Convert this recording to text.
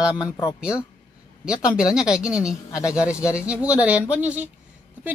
Halaman profil, dia tampilannya kayak gini nih, ada garis-garisnya, bukan dari handphonenya sih, tapi.